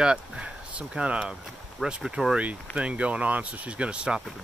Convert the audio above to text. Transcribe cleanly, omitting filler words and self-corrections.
Got some kind of respiratory thing going on, so she's going to stop at the